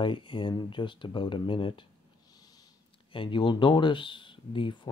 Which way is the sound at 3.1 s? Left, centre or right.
Centre.